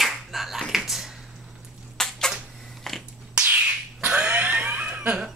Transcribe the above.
And I like it.